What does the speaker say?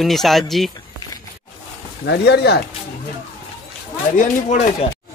निषाद जी। नरियर यार, नरियर नहीं फोड़े क्या?